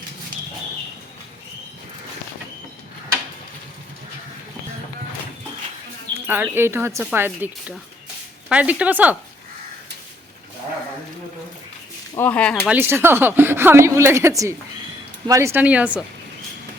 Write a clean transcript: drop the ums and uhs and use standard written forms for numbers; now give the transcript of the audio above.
আর এইটা হচ্ছে পায়ের দিকটা। পায়ের দিকটা বসো। ও হ্যাঁ হ্যাঁ, বালিশটা দাও, আমি ভুলে গেছি, বালিশটা নিয়ে আসো।